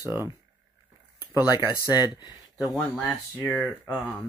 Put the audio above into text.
So, but like I said, the one last year,